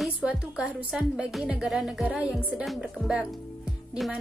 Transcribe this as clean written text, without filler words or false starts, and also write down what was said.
Suatu keharusan bagi negara-negara yang sedang berkembang, di mana